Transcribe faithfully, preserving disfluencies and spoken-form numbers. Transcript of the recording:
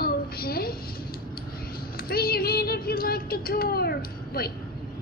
Okay. Raise your hand if you like the tour. Wait.